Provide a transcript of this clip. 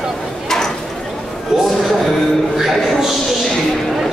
大阪府大東市出身。